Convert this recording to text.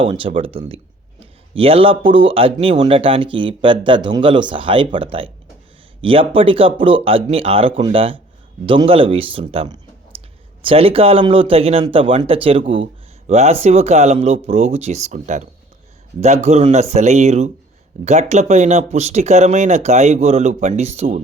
ఉంచబడుతుంది. ఎల్లప్పుడూ అగ్ని ఉండటానికి పెద్ద దుంగలు సహాయపడతాయి. ఎప్పటికప్పుడు అగ్ని ఆరకుండా దుంగలు వేస్తుంటాం. చలికాలంలో తగినంత వంట చెరుకు వేసవికాలంలో ప్రోగు చేసుకుంటారు. దగ్గరున్న సెలయేరు గట్లపైన పుష్టికరమైన కాయగూరలు పండిస్తూ.